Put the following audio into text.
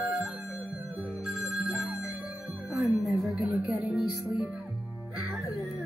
I'm never gonna get any sleep.